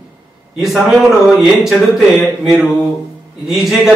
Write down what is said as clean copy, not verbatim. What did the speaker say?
ఈ సమయంలో ఏం చదివితే మీరు ఈజీగా